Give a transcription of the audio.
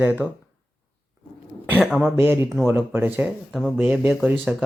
જાય તો આમાં બે રીતનું અલગ પડે છે. તમે બે બે કરી શકાય.